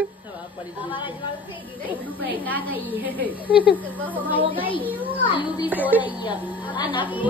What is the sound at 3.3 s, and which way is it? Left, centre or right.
Speech, centre.